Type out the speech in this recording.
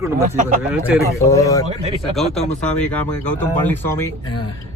மச்சி, கொஞ்சம் வெளிச்சம் இருக்கு. கௌதம் சாமி, கௌதம் பழனிசாமி.